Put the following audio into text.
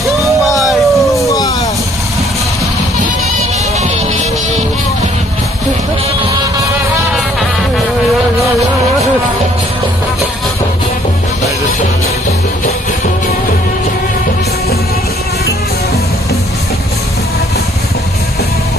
खुलुमबाय खुलुमबाय।